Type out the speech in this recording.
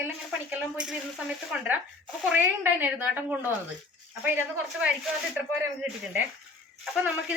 ഇങ്ങനെ പണിക്കെല്ലാം പോയിട്ട് വരുന്ന സമയത്ത് കൊണ്ടുവരാം. അപ്പൊ കുറേ ഉണ്ടായിരുന്നു ഏട്ടൻ കൊണ്ടുവന്നത്. അപ്പൊ ഇതിനകത്ത് കുറച്ച് വാരിക്ക് വന്നിട്ട് ഇത്ര പോരെ നമുക്ക് കിട്ടിയിട്ടുണ്ടേ. അപ്പൊ നമുക്കിത്.